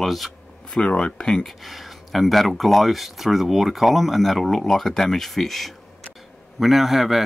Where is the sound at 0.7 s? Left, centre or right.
Centre.